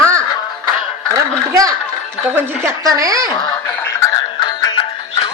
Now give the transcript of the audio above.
బుడ్డిగా ఇంకా కొంచెం తెస్తానే.